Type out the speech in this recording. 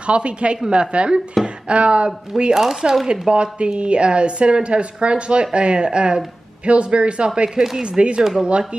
Coffee cake muffin. We also had bought the Cinnamon Toast Crunch Pillsbury Soft Bake Cookies. These are the Lucky.